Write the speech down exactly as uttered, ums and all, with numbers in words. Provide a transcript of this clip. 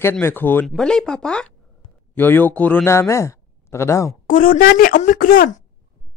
Ket me khun. Balai papa. Yo yo corona me. Tak daw. Corona ni Omicron.